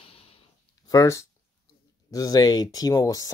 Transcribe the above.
First, this is a T-Mobile.